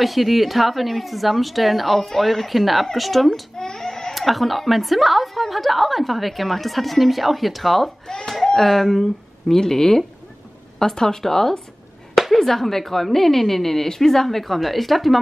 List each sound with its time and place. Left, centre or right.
0.0 s a woman's voice: centre
3.5 s baby cry: centre
4.1 s a woman's voice: centre
8.1 s a child's voice: left
8.5 s speech: centre